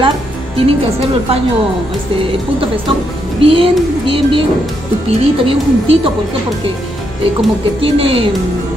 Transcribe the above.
Tienen que hacerlo el paño, el punto festón, bien, bien, bien tupidito, bien juntito. ¿Por qué? Porque como que tiene